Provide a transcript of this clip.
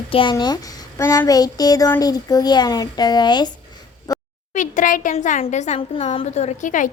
കഴിക്കാൻ. അപ്പോൾ ഞാൻ വെയിറ്റ് ചെയ്തുകൊണ്ടിരിക്കുകയാണ് കേട്ടോ ഗൈസ്. അപ്പോൾ ഇത്ര ഐറ്റംസ് ആണ് കേട്ടോ നമുക്ക് നോമ്പ് തുറക്കി.